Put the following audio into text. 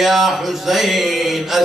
يا حسين.